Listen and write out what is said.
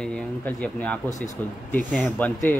ये अंकल जी अपने आंखों से इसको देखे हैं बनते।